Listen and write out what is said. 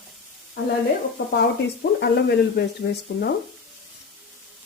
అలానే ఒక పావు టీ స్పూన్ అల్లం వెల్లుల్లి పేస్ట్ వేసుకుందాం.